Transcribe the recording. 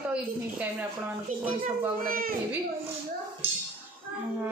ତ ଇଭିନିଂ ଟାଇମ୍ରେ ଆପଣମାନଙ୍କୁ ପୁଣି ସବୁ ଆଗୁଡ଼ା ଦେଖେଇବି।